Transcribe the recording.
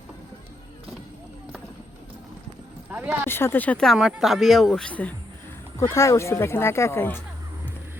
সাথে সাথে আমার তাবিয়াও উঠছে। কোথায় উঠছে দেখেন, একা একাই।